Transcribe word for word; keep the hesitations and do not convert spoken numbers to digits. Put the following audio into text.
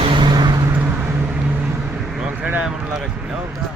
রং সাইডে এমন লাগাইছি না।